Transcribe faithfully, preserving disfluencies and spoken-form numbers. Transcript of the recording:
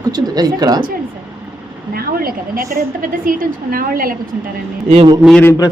కూర్చుంటే ఇక్కడ. కూర్చోండి సార్, నా వాళ్ళే కదండి. అక్కడ ఎంత పెద్ద సీట్ ఉంచుకుని నా వాళ్ళు ఎలా కూర్చుంటారండి? ఏమో, మీరు ఇంప్రెస్.